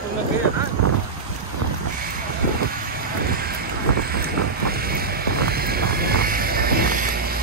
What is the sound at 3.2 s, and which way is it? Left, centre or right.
Boat, right.